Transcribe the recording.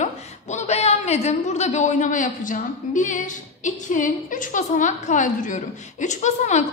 Bunu beğenmedim. Burada bir oynama yapacağım. 1, 2, 3 basamak kaydırıyorum. 3 basamak.